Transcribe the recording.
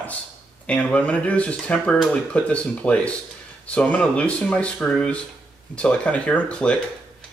And what I'm going to do is just temporarily put this in place. So I'm going to loosen my screws until I kind of hear them click.